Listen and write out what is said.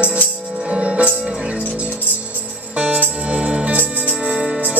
(no speech)